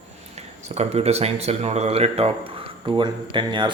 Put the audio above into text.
So computer ಸೈನ್ಸಲ್ಲಿ ನೋಡೋದಾದರೆ top 210 ಯಾರು.